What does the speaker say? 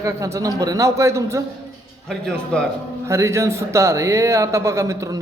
काकांचा नंबर आहे. नाव काय तुमचं? हरिजन सुधार. हरिजन सुतार. हे आता बघा मित्रांनो.